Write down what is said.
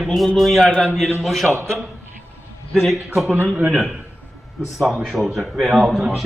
Bulunduğun yerden diyelim boşalttım. Direkt kapının önü ıslanmış olacak veya altına bir şey.